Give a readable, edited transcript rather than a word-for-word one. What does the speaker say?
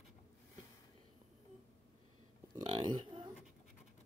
9.